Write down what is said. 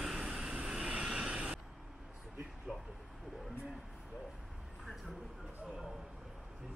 Alltså det är klart att det går. Ja.